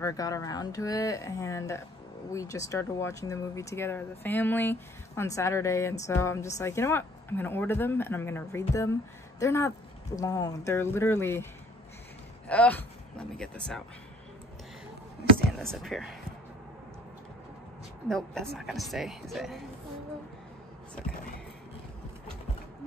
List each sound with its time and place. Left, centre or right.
0.0 s speech: centre
12.4 s a man's voice: centre
15.6 s speech: centre
18.0 s speech: centre